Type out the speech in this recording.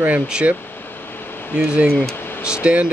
SRAM chip using standard.